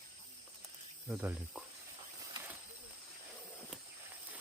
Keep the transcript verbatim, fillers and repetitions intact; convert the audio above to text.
뼈 달려있고.